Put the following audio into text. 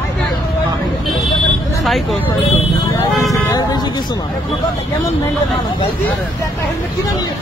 Psycho psycho, আর বেশি কিছু না। কেমন মেন্টাল মানুষ ভাই।